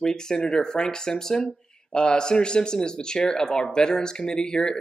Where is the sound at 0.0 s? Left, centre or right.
Left.